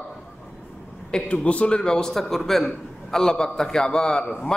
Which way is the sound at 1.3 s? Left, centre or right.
Left.